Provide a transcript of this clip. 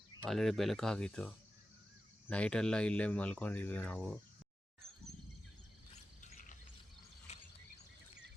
Already ಬೆಳಕಾಗಿತ್ತು. ನೈಟೆಲ್ಲ ಇಲ್ಲೇ ಮಲ್ಕೊಂಡಿದ್ವಿ ನಾವು.